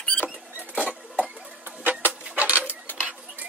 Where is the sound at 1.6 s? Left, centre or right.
Right.